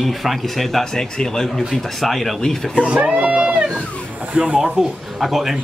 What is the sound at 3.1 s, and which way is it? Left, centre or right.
Speech, right.